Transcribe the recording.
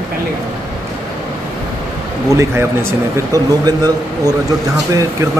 गोली खाई अपने सीने पे। तो लोगेंद्र और जो जहाँ पे कीर्तन।